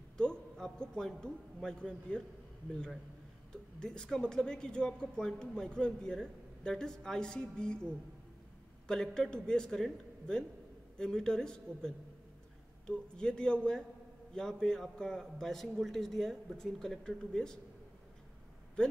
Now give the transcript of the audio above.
तो आपको 0.2 micro ampere मिल रहा है। तो इसका मतलब है कि जो आपका 0.2 माइक्रो एम्पियर है that is ICBO, collector to base current when emitter is open. तो ये दिया हुआ है, यहाँ पे आपका बायसिंग वोल्टेज दिया है between collector to base. When